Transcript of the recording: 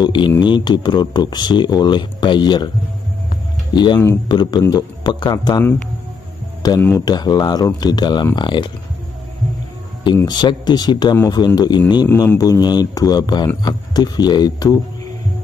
Ini diproduksi oleh Bayer yang berbentuk pekatan dan mudah larut di dalam air. Insektisida Movento ini mempunyai dua bahan aktif, yaitu